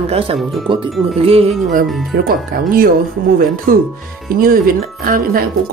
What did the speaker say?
Các sản phẩm Trung Quốc thì cũng ghê, nhưng mà mình thấy nó quảng cáo nhiều, không mua về ăn thử. Hình như ở Việt Nam hiện nay cũng.